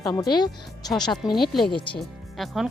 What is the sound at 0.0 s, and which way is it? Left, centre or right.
Speech, centre.